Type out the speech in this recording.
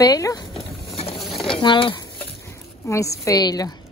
Espelho? Um espelho.